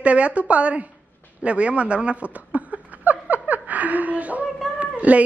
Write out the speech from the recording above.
Te vea tu padre. Le voy a mandar una foto. Oh my God. Le